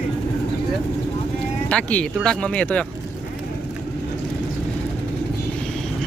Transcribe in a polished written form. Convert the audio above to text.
टाकी तू टाक, मग मी येतो.